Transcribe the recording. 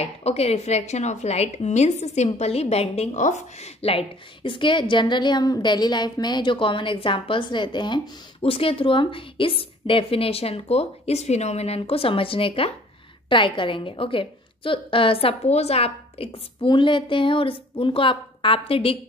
Okay, refraction of light means simply bending of light. इसके generally हम daily life में जो common examples लेते हैं उसके थ्रू हम इस डेफिनेशन को, इस फिनोमिनन को समझने का ट्राई करेंगे। ओके, तो सपोज आप एक स्पून लेते हैं और स्पून को आपने डिग